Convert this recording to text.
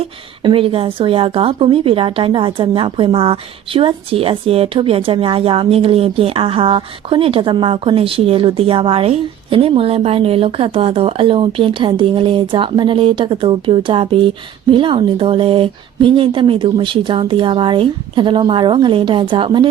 အမေရိကန်အစိုးရကဘူမိဗေဒတိုင်းတာချက်များအဖွဲ့မှ USGS ရဲ့ထုတ်ပြန်ချက်များအရမြေငလျင်ပြင်းအားဟာ9.7ရှိတယ်လို့သိရပါတယ်။ယနေ့မွန်းလွဲပိုင်းတွင်လှုပ်ခတ်သွားသောအလွန်ပြင်းထန်သည့်ငလျင်ကြောင့်မန္တလေးတက္ကသိုလ်ပြိုကျပြီးမီးလောင်နေသော်လည်းမီးငြှိမ်းသတ်မည့်သူမရှိကြောင်းသိရပါတယ်။လက်တလောမှာတော့ငလျင်ဒဏ်ကြောင့်မန္တ